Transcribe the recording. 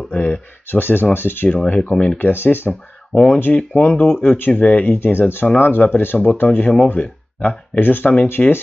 Se vocês não assistiram, eu recomendo que assistam, onde quando eu tiver itens adicionados vai aparecer um botão de remover. Tá? É justamente esse